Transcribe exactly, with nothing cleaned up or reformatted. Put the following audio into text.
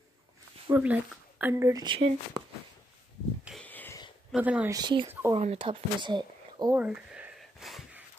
Rub like under the chin. Rub it on his cheek or on the top of his head. Or